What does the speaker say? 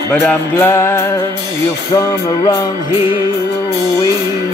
But I'm glad you've come around here. We